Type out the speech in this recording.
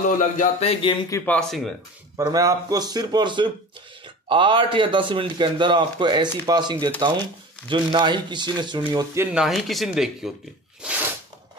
लग जाते हैं गेम की पासिंग में, पर मैं आपको सिर्फ और सिर्फ 8 या 10 मिनट के अंदर आपको ऐसी पासिंग देता हूं जो ना ही किसी ने सुनी होती है, ना ही किसी ने देखी होती है।